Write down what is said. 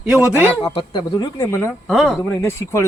એવું હતું એમ? આ પત્તા બધું રહ્યું કે નહીં મને? હા. બધું મને એને શીખવાડ્યું.